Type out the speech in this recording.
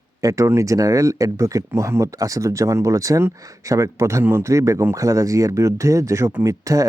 Attorney general advocate Mohammad Asaduzzaman বলেছেন, সাবেক প্রধানমন্ত্রী বেগম খালেদা জিয়ার বিরুদ্ধে যেসব মিথ্যা